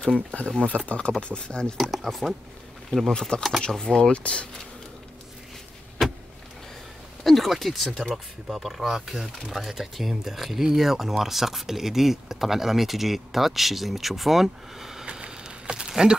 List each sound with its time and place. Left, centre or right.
0.0 s speech: left
1.8 s speech: centre
3.1 s speech: left
4.1 s speech: left
7.2 s speech: centre
15.0 s a sound: right
15.9 s speech: centre